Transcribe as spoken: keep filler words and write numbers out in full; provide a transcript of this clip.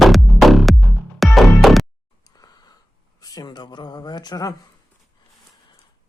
Всім доброго вечора.